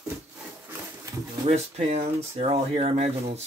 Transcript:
The wrist pins, they're all here. I imagine we'll